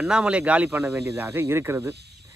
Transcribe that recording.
அண்ணாமலை காலி பண்ண வேண்டியதாக இருக்கிறது.